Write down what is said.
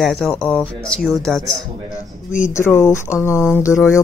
Battle of Ciudad. We drove along the Royal